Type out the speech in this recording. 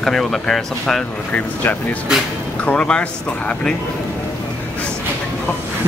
Come here with my parents sometimes when we're craving some Japanese food. Coronavirus is still happening.